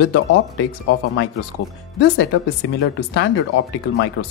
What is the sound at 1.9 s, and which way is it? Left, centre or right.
Speech, left.